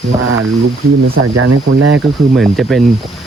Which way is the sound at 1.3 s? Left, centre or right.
Right.